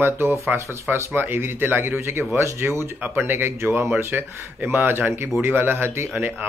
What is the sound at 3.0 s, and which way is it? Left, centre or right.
Speech, right.